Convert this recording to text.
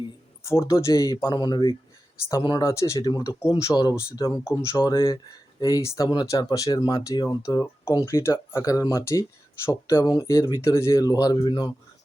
Fordow যেই পারমাণবিক স্থাপনাটা আছে সেটি মূলত কোম শহরে অবস্থিত এবং কোম শহরে এই স্থাপনার চারপাশের মাটি কংক্রিট আকারের মাটি শক্ত এবং এর ভিতরে যে লোহার বিভিন্ন।